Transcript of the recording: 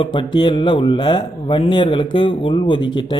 பட்டியலில் உள்ள வன்னியர்களுக்கு உள் ஒதுக்கீட்டை.